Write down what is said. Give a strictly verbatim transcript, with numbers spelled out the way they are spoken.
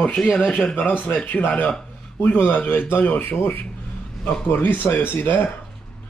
Most ilyen esetben azt lehet csinálni, ha úgy gondolod, hogy nagyon sós, akkor visszajössz ide.